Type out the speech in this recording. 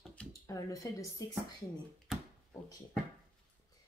Le fait de s'exprimer. Ok.